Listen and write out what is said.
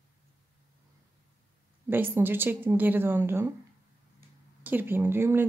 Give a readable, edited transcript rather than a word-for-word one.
5 zincir çektim, geri döndüm. Kirpiğimi düğümledim.